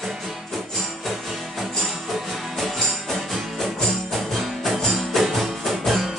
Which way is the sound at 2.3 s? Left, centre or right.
Centre.